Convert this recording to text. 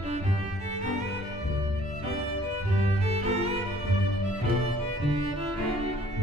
(no speech)